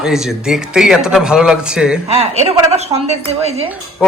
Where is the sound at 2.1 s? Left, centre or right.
Centre.